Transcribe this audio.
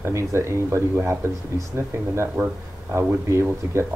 That means that anybody who happens to be sniffing the network would be able to get